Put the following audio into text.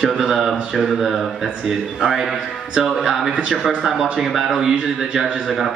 Show the love, show the love. That's it. All right. So if it's your first time watching a battle, usually the judges are gonna